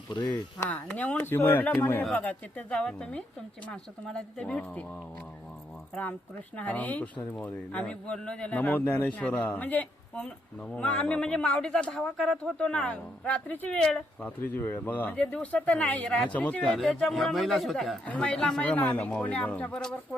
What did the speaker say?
रे. हा, नेऊन किमया, सोडलं म्हणे. किमया. बघा, तिथे जावा तुम्ही, तुमची माणसं तुम्हाला तिथे भेटतील. वा वा वा वा. रामकृष्ण हरी. रामकृष्ण हरी माऊली. आम्ही बोललो त्याला नमो रामकृष्ण हरी. ज्ञानेश्वरा. म्हणजे नमो मग आम्ही म्हणजे मावडीचा धावा करत होतो ना, रात्रीची वेळ. रात्रीची वेळ आहे, बघा. म्हणजे दिवसा तर नाही, रात्रीची वेळ. त्याच्यामुळे मग महिलाच होत्या. महिला महिला आम्ही, महिला, माऊली, कोणी आमच्या बरोबर.